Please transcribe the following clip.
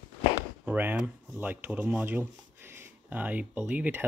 RAM, like total module. I believe it has.